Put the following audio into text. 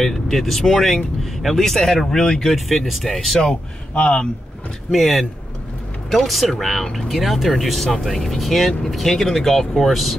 Did this morning. At least I had a really good fitness day. So, man, don't sit around. Get out there and do something. If you can't get on the golf course,